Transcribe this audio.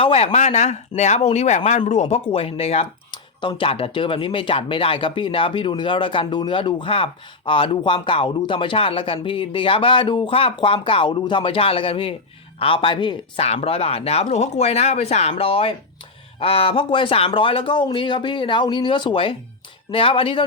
แหวกม่านนะนะครับองค์นี้แหวกม่านหลวงพ่อกลวยนะครับ ต้องจัดอะเจอแบบนี้ไม่จัดไม่ได้ครับพี่นะพี่ดูเนื้อแล้วกันดูเนื้อดูคราบดูความเก่าดูธรรมชาติแล้วกันพี่นี่ครับดูคราบความเก่าดูธรรมชาติแล้วกันพี่ เอาไปพี่300 บาทนะครับหลวงพ่อกลวยนะเอาไป300พ่อกลวย300แล้วก็องค์นี้ครับพี่นะองค์นี้เนื้อสวย นะครับอันนี้ต้อง